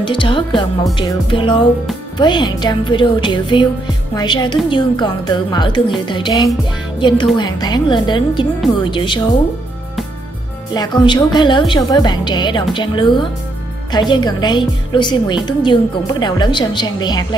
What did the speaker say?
TikTok gần 1 triệu follow với hàng trăm video triệu view. Ngoài ra, Tuấn Dương còn tự mở thương hiệu thời trang, doanh thu hàng tháng lên đến 9-10 chữ số, là con số khá lớn so với bạn trẻ đồng trang lứa. Thời gian gần đây, Lucie Nguyễn Tuấn Dương cũng bắt đầu lấn sân sang địa hạt.